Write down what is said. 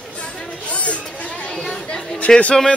600 में।